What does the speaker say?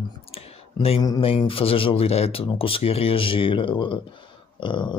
Nem fazer jogo direto, não conseguia reagir.